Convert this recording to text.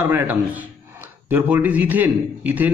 Carbon atoms. Therefore it is ethane. Ethane.